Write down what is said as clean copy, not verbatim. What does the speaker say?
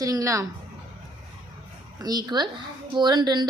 சரிங்களா? ஈக்குவல் இப்போ ஒரு ரெண்டு.